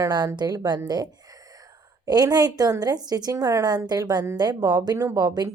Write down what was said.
ಅಂತೇಳಿ ಬಂದೆ. ಏನಾಯಿತು ಅಂದರೆ, ಸ್ಟಿಚಿಂಗ್ ಮಾಡೋಣ ಅಂತೇಳಿ ಬಂದೆ, ಬಾಬಿನು ಬಾಬಿನ್.